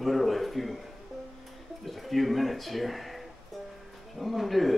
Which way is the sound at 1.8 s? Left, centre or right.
Centre.